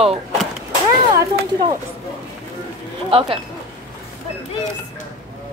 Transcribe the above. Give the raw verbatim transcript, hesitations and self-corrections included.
Oh. Yeah, it's only two dollars. Okay. But this.